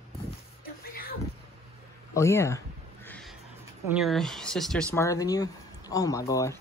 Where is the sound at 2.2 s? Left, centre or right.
Centre.